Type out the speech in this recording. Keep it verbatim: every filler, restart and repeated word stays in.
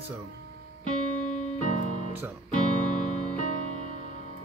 So, so.